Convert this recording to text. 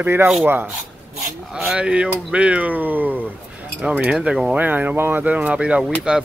Piragua. Ay, Dios mío. No, mi gente, como ven, ahí nos vamos a meter una piragüita.